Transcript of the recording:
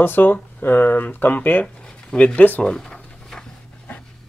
Also compare with this one.